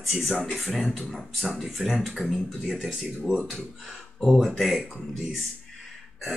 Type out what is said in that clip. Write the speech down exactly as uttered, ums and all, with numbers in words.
Decisão diferente, uma opção diferente, o caminho podia ter sido outro, ou até, como disse,